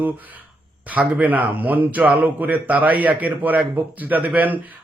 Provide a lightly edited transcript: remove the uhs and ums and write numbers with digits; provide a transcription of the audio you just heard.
থাকবে না। মঞ্চ আলো করে তারাই একের পর এক বক্তৃতা দেবেন।